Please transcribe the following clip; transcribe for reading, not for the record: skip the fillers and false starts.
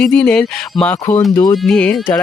প্রতিদিনের মাখন দুধ নিয়ে তারা।